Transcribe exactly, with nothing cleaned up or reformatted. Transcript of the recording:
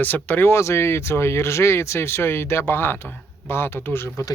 Септоріози, і цього іржи, і це і все йде багато. Багато дуже, бо.